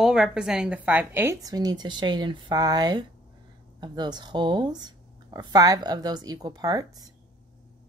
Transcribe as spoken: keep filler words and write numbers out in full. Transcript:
Hole representing the five eighths, we need to shade in five of those holes, or five of those equal parts.